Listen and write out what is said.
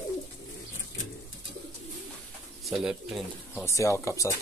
Să le prind. O să iau capsatul.